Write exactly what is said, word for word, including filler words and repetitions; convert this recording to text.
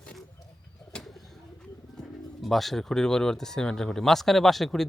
বাঁশের খুঁটির পরিবর্তে সিমেন্টের খুঁটি, মাঝখানে বাঁশের খুঁটি।